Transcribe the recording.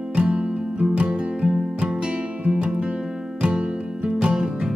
(no speech)